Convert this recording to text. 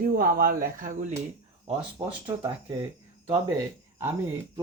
যদিও আমার লেখাগুলি অস্পষ্ট থাকে, তবে আমি।